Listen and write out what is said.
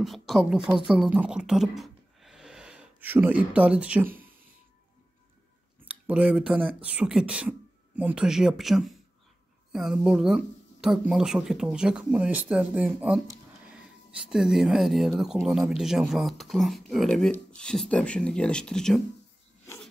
Kablo fazlalığından kurtarıp şunu iptal edeceğim. Buraya bir tane soket montajı yapacağım. Yani buradan takmalı soket olacak. Bunu istediğim an istediğim her yerde kullanabileceğim rahatlıkla. Öyle bir sistem şimdi geliştireceğim.